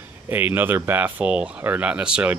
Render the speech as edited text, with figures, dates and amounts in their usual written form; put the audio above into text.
another baffle, or not necessarily